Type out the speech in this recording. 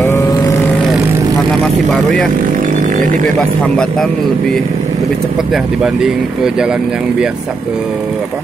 Karena masih baru ya, jadi bebas hambatan, lebih cepat ya dibanding ke jalan yang biasa ke apa?